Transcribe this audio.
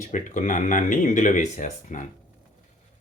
పెట్టుకున్న అన్నాన్ని ఇందులో వేసేస్తున్నాను.